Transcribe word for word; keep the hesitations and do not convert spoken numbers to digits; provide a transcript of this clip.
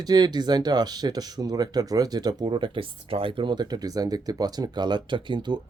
যে ডিজাইনটা আসছে, এটা সুন্দর একটা ড্রেস, যেটা পুরোটা একটা স্ট্রাইপের মধ্যে একটা ডিজাইন দেখতে পাচ্ছেন। কালারটা কিন্তু।